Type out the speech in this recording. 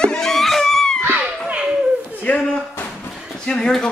Sienna! Sienna, here we go.